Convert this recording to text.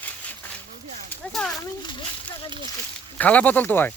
খালা বোতল তো আয়।